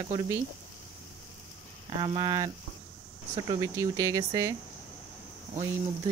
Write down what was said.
করবি। আমার ছোট বেটি উঠে গেছে, ওই মুখ।